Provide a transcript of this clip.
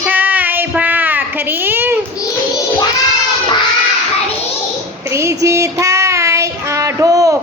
થાય ભાખરી. ત્રીજી થાય.